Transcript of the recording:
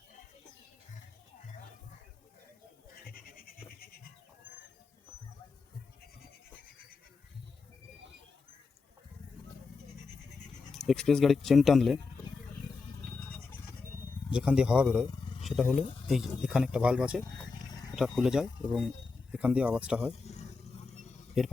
Express গাড়ির chain টানলে যেখান দিয়ে হাওয়া বেরোয় সেটা হলো এই যে এখানে একটা ভাল্ব আছে, এটা খুলে যায় এবং এখান দিয়ে আওয়াজটা হয়। এরপর।